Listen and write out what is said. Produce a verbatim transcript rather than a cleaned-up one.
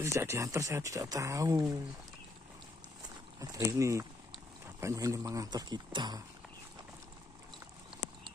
Tidak diantar saya tidak tahu. Ada ini bapaknya ini mengantar kita.